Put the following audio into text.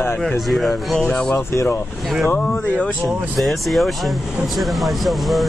Because you're not wealthy at all. Oh, the ocean. There's the ocean. I consider myself very